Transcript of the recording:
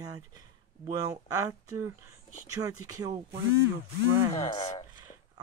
Well, after she tried to kill one of your friends.